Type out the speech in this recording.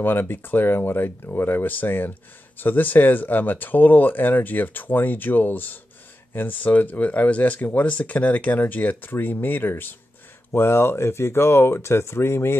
I want to be clear on what I was saying. So this has a total energy of 20 joules. And so I was asking, what is the kinetic energy at 3 meters? Well, if you go to 3 meters,